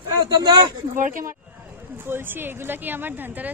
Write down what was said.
বরকে বলছি এগুলা কি আমার ধনতেরাস?